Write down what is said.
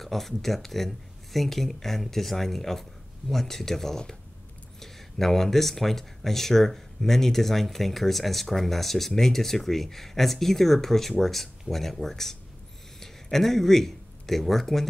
Of depth in thinking and designing of what to develop. Now on this point, I'm sure many design thinkers and Scrum Masters may disagree, as either approach works when it works. And I agree, they work when